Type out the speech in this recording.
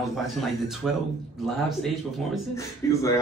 I was watching like the 12 live stage performances. He was like,